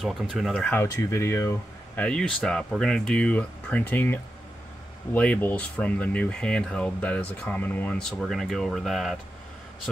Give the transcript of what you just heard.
Welcome to another how-to video at UStop. We're going to do printing labels from the new handheld. That is a common one, so we're going to go over that. So